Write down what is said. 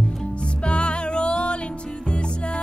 Spiral into this love.